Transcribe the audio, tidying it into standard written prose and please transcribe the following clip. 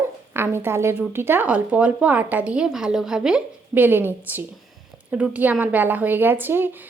আমি তালের রুটিটা অল্প অল্প আটা দিয়ে ভালোভাবে বেলে নিচ্ছি। রুটি আমার বেলা হয়ে গেছে।